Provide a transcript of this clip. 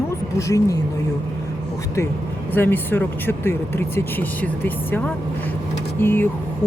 З буженіною. Ух ти, замість 44 36,60. І.